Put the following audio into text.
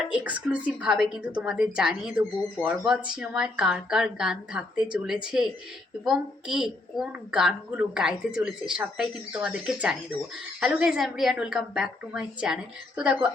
এক্সক্লুসিভভাবে কিন্তু তোমাদের জানিয়ে দেবো বরবাদ সিনেমায় কার কার গান থাকতে চলেছে এবং কে কোন গানগুলো গাইতে চলেছে, সবটাই কিন্তু তোমাদেরকে জানিয়ে দেবো। Hello guys, I'm Riyan, welcome back to my channel. তো দেখো,